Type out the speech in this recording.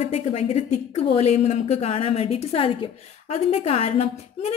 ഭാഗത്തേക്ക് ഭയങ്കര തിക്ക് പോലെയും നമുക്ക് കാണാൻ വേണ്ടിയിട്ട് സാധിക്കും. അതിന്റെ കാരണം ഇങ്ങനെ.